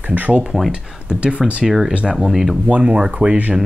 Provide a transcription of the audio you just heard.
Control point. The difference here is that we'll need one more equation.